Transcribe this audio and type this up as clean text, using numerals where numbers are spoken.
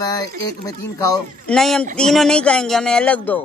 एक में तीन खाओ। नहीं, हम तीनों नहीं खाएंगे, हमें अलग दो।